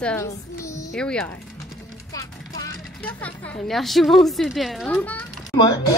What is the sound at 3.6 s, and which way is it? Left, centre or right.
A woman's voice, centre.